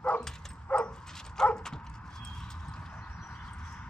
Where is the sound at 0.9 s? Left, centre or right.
Centre.